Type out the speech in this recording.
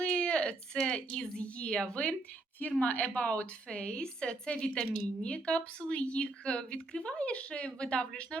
Це із Єви, фірма About Face, це вітамінні капсули, їх відкриваєш, видавлюєш на